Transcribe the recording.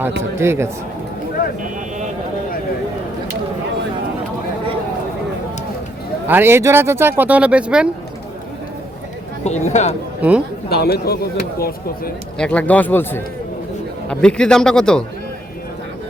আচ্ছা, ঠিক আছে। আর এই জোড়া চাচা কত হলে বেচবেন? না। হুম। দামে তো কত 10 কত। 1,10,000 বলছে। আর বিক্রির দামটা কত?